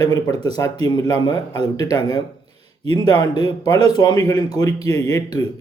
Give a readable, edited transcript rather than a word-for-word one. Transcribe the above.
நடைமுறைப்படுத்த சாத்தியம் இல்லாமல் அதை விட்டுட்டாங்க. இந்த ஆண்டு பல சுவாமிகளின் கோரிக்கையை ஏற்று.